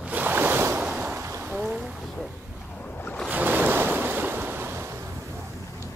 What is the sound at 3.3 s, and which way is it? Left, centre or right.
Waves, right.